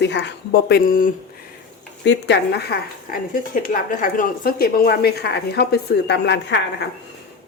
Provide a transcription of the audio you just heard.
สิค่ะบ่เป็น ติดกันนะคะ อันนี้คือเคล็ดลับเลยค่ะพี่น้องสังเกตบางว่าแม่ค้าที่เข้าไปซื้อตามร้านค้านะคะ